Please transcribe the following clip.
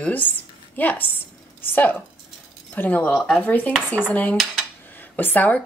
Yes. So, putting a little everything seasoning with sour